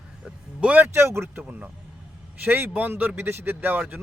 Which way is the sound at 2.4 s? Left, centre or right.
Right.